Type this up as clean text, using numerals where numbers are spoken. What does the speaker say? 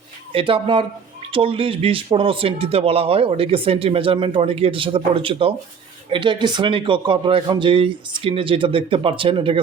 এটা আপনার 40 20 15 সেন্টিতে বলা হয়। অনেকে সেন্টি মেজারমেন্ট, অনেকেই এটার সাথে পরিচিত। এটা একটি শ্রেণীকক্ষ। আপনারা এখন যেই স্ক্রিনে যেটা দেখতে পাচ্ছেন এটাকে।